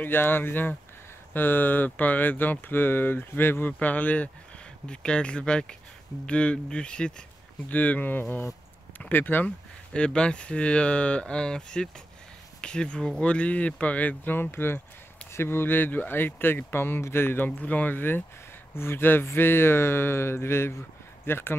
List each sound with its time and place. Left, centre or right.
0.0 s speech: left
9.9 s speech: centre; by 17.5 s left
17.5 s speech: left